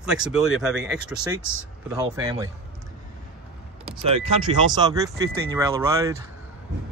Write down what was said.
Flexibility of having extra seats for the whole family. So Country Wholesale Group, 15 Yaralla Road.